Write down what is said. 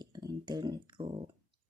Ang internet ko.